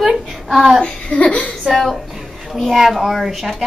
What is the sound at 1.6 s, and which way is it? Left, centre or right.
Speech, centre.